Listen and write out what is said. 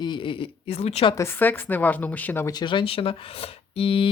ізлучати секс, неважно, мужчина ви чи жінка. І